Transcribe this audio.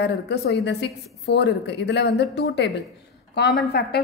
இருக்குது. ஸோ இந்த 6 4 இருக்குது. இதில் வந்து 2 table common factor.